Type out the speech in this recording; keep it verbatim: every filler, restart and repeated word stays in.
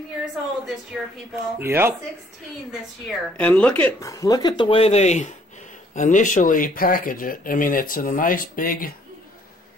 Years old this year, people. Yep. sixteen this year. And look at look at the way they initially package it. I mean, it's in a nice big.